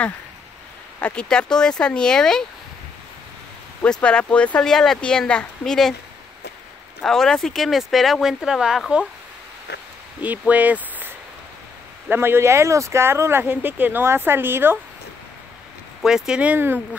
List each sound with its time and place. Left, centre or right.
1.0 s speech: centre
4.0 s speech: centre
7.0 s speech: centre
10.2 s speech: centre
16.0 s speech: centre
16.5 s speech: right